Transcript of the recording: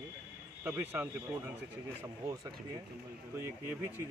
तभी शांतिपूर्ण ढंग से चीज़ें संभव हो सकती हैं। तो एक ये भी चीज़।